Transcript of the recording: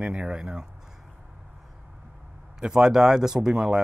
In here right now. If I die, this will be my last.